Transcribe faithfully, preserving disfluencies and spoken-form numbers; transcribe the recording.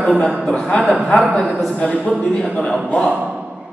Lakukan terhadap harta kita sekalipun dilihat oleh Allah.